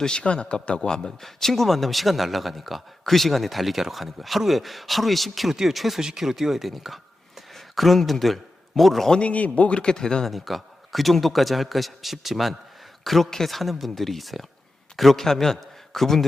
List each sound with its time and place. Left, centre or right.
0.0 s speech: left
1.2 s a man's voice: centre
9.2 s speech: left
9.9 s speech: centre
10.2 s a man's voice: centre